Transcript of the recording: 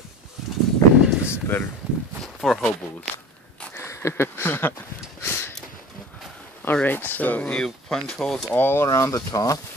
This is better for hobos. Alright, so you punch holes all around the top.